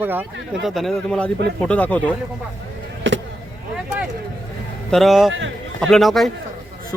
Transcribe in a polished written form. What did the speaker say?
बघा, त्यांचा धन्याचा तुम्हाला आधी पण फोटो दाखवतो. तर आपलं नाव काय?